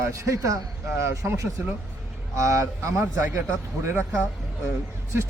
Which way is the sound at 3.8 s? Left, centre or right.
Right.